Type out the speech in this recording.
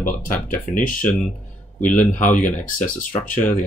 About type definition. We learn how you can access the structure, the